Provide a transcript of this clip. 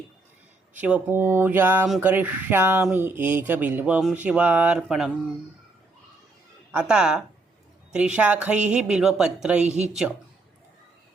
शिवपूजां करिष्यामि एकबिल्वं शिवार्पणम्. आता त्रिशाखैः बिल्वपत्रैः च.